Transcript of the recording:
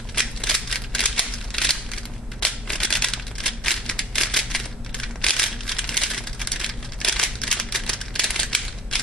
(no speech)